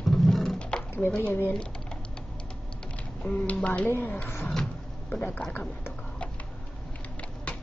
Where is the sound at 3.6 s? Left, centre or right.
Left.